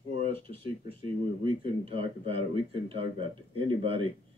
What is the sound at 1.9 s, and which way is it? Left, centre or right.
Speech, right.